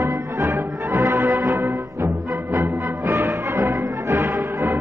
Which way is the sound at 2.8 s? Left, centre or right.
Right.